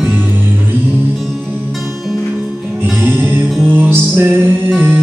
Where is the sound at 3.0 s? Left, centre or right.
Right.